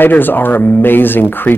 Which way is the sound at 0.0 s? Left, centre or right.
Left.